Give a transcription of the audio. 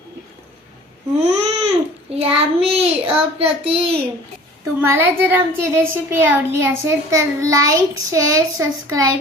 यामी, अप्रतिम. तुम्हाला जर आमची रेसिपी आवडली असेल तर like, share, subscribe.